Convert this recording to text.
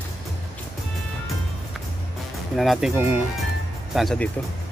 Tingnan natin kung saan siya dito.